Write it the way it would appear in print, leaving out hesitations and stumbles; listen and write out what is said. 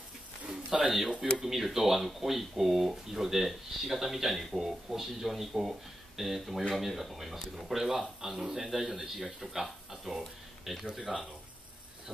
さらによくよく見ると、濃いこう色でひし形みたいにこう格子状にこう、模様が見えるかと思いますけども、これは仙台城の石垣とか、あと、広瀬川の。